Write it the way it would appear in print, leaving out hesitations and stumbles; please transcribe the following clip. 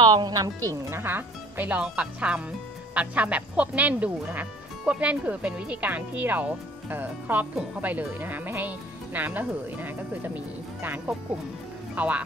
ลองนำกิ่งนะคะ ไปลองปักชำแบบควบแน่นดูนะคะ ควบแน่นคือเป็นวิธีการที่เรา ครอบถุงเข้าไปเลยนะคะ ไม่ให้น้ำระเหยนะคะ ก็คือจะมีการควบคุมภาวะ